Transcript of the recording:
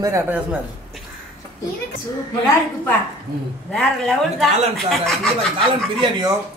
மாதிரி அட்டகாசமாக இருக்கு. சூப்பரா இருக்குப்பா, வேற லெவல் தான். காளான் சார், காளான் பிரியாணியும்.